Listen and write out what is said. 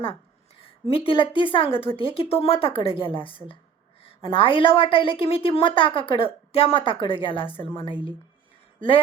ना. मी तिला ती सांगत होते की तो मताकडे गेला असेल आणि आईला वाटायला की मी ती मताकाकडं त्या मताकडे गेला असेल म्हणायली. लय.